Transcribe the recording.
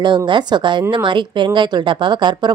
So இந்த மாதிரி பெருங்காயத்தூள் டப்பாவை கற்பூரம்.